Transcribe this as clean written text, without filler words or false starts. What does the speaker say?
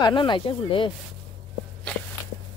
Kana naijak bole.